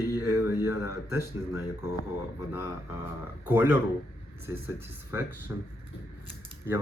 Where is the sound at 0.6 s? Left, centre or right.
Left.